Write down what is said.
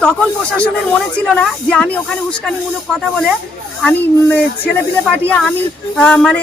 তখন প্রশাসনের মনে ছিল না যে আমি ওখানে উস্কানিমূলক কথা বলে আমি ছেলেপিলে পাঠিয়ে আমি মানে।